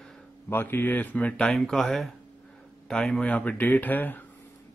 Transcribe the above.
बाकी ये इसमें टाइम का है, टाइम और यहाँ पे डेट है।